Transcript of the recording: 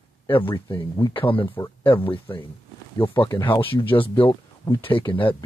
Everything. We coming for everything. Your fucking house you just built, we taking that.